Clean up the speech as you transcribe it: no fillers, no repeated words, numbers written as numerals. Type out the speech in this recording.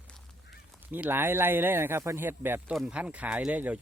มีหลายไร่เลยนะครับเพิ่นเฮ็ดแบบต้นพันธุ์ขายเลยเดี๋ยว